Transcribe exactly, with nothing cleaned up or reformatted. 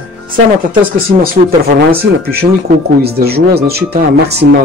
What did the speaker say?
Самата трска си има свои перформанси напишани колку издржува, значи таа максимална.